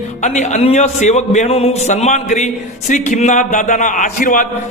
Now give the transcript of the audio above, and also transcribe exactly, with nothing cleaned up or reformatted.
અને અન્ય સેવક બહેનોનું સન્માન કરી શ્રી ખીમનાથ દાદાના આશીર્વાદ.